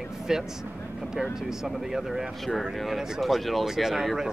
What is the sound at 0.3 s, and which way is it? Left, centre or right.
Speech, centre.